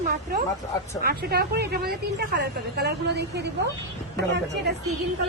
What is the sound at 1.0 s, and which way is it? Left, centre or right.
A woman's voice, right.